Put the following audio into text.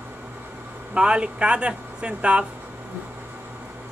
Vale cada centavo.